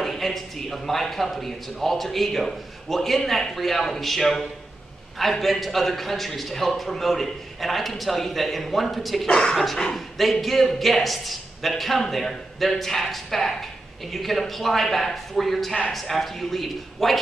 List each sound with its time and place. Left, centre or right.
0.0 s a man's voice: centre
9.3 s speech: centre
9.9 s a man's voice: centre